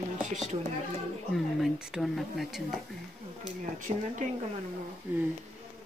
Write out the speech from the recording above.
మంచి స్టోన్. మంచి స్టోన్ నాకు నచ్చింది. ఓకే, నచ్చిందంటే ఇంకా మనము.